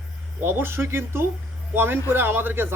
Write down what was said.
অবশ্যই কিন্তু কমেন্ট করে আমাদেরকে।